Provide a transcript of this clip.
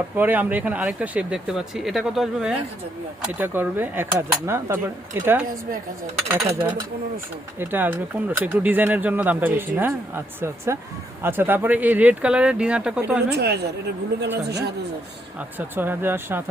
তারপরে আমরা এখানে আরেকটা শেপ দেখতে পাচ্ছি, এটা কত আসবে ভাইয়া? এটা করবে 1000 না? তারপর এটা 1000, 1000। 1500। এটা আসবে 1500। একটু ডিজাইনের জন্য দামটা বেশি না? আচ্ছা আচ্ছা আচ্ছা। তারপরে এই রেড কালারের ডিনারটা কত আসবে? 6000। এটা ব্লু কালার আছে 7000। আচ্ছা, 6000, 7000।